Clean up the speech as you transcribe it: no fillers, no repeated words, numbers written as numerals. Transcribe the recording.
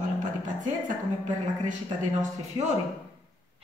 Vuole un po' di pazienza come per la crescita dei nostri fiori.